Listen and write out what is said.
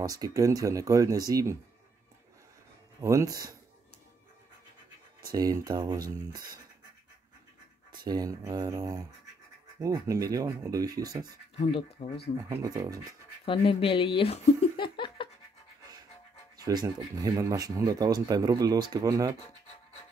Was gegönnt hier, eine goldene 7. Und 10.000. 10 Euro. Eine Million. Oder wie viel ist das? 100.000. 100.000. Von der Million. Ich weiß nicht, ob jemand mal schon 100.000 beim Rubbellos gewonnen hat.